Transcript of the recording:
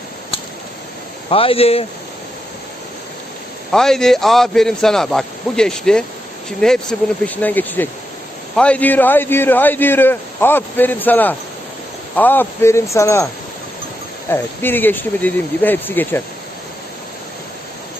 Haydi. Haydi, aferin sana. Bak bu geçti. Şimdi hepsi bunun peşinden geçecek. Haydi yürü, haydi yürü, haydi yürü. Aferin sana. Aferin sana. Evet, biri geçti mi dediğim gibi hepsi geçer.